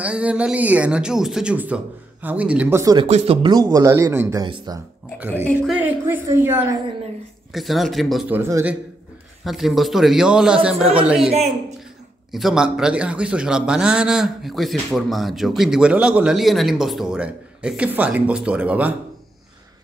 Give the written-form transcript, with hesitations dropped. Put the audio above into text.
L'alieno, giusto, giusto. Ah, quindi l'impostore è questo blu con l'alieno in testa. Ho capito. E questo viola sempre. Questo è un altro impostore, fai vedere. Altro impostore viola, sempre con l'alieno. Insomma, questo c'ha la banana e questo è il formaggio. Quindi quello là con l'alieno è l'impostore. E che fa l'impostore, papà?